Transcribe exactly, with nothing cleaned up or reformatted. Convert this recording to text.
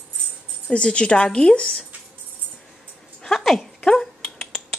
Is it your doggies? Hi, come on.